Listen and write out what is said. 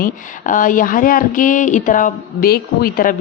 ಯಾರ್ಯಾರಿಗೆ ಈ ಥರ ಬೇಕು, ಈ ಥರ.